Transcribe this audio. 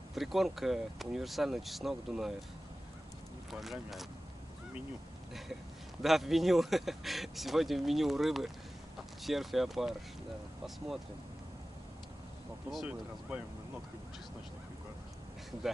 Прикормка универсальный чеснок Дунаев. Не в программе, а в меню. Да, в меню. Сегодня в меню у рыбы червь и опарыш. Да, посмотрим. Попробуем. И все это разбавим мы нотками чесночной прикормки. Да.